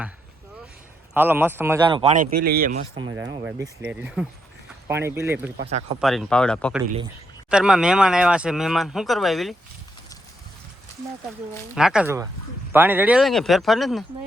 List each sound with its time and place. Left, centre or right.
1.1 s speech: centre
11.7 s speech: centre